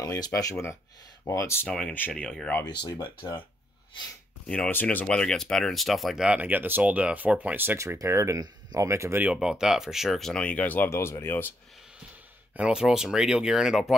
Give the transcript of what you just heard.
Especially when, well, it's snowing and shitty out here, obviously, but, you know, as soon as the weather gets better and stuff like that, and I get this old 4.6 repaired, and I'll make a video about that for sure, because I know you guys love those videos. And we'll throw some radio gear in it. I'll probably